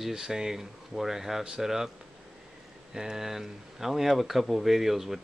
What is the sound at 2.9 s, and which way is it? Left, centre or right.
Speech, centre.